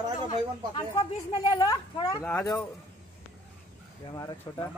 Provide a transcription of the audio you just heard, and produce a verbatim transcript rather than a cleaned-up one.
हमको बीच में ले लो थोड़ा। चलो आ जाओ, ये हमारा छोटा।